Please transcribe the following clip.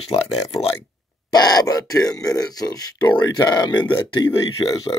Like that for like 5 or 10 minutes of story time in the TV show. So